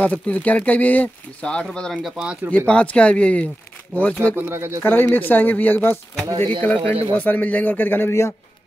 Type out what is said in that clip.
सकती है। क्या रेट का है भैया ये? 60 रुपये दर्जन का, 5 रुपये। ये 5 का है भैया ये। और इसमें 15 का कलर भी मिक्स आएंगे भैया के पास। देखिए कलर प्रिंट बहुत सारे मिल जाएंगे। और क्या दिखाने भैया?